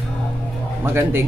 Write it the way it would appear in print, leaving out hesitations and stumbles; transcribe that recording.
Maganda.